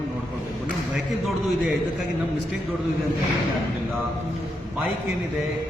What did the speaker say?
ನೋಡ್ಕೊಳ್ಬೇಕು. ನಮ್ಮ ವೆಹಿಕಲ್ ದೊಡ್ಡದು ಇದೆ, ಇದಕ್ಕಾಗಿ ನಮ್ಮ ಮಿಸ್ಟೇಕ್ ದೊಡ್ಡದು ಇದೆ ಅಂತ ಹೇಳಿ ಆಗೋದಿಲ್ಲ. ಬೈಕ್ ಏನಿದೆ.